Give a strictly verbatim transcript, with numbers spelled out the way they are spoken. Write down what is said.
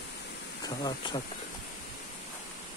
Tačak.